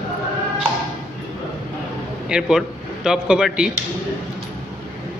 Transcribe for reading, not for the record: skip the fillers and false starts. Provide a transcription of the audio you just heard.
এরপর টপ কভারটি।